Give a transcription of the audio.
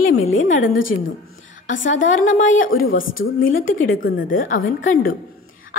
മെല്ലെ നടന്നു ചെന്നു. അസാധാരണമായ ഒരു വസ്തു നിലത്ത് കിടക്കുന്നത് അവൻ കണ്ടു.